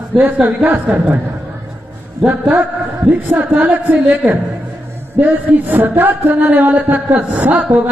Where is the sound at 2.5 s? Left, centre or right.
Right.